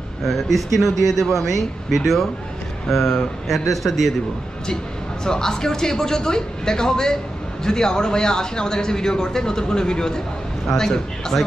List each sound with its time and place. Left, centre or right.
0.3 s speech: centre
5.2 s speech: centre